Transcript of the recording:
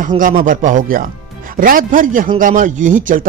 हंगामा बरपा हो गया। रात भर यह हंगामा यूं ही चलता।